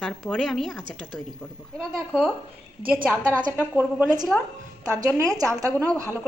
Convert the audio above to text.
তারপরে আমি আচারটা তৈরি করব। এবার দেখো যে চালতার আচারটা করব বলেছিলাম, তার জন্যে চালতাগুলো ভালো করে।